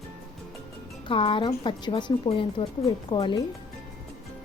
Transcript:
కారం పచ్చివాసన పోయేంత వరకు వేపుకోవాలి.